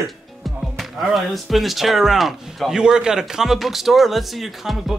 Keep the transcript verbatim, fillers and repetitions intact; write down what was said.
Oh, man. All right, let's spin this chair around. You work at a comic book store. Let's see your comic book.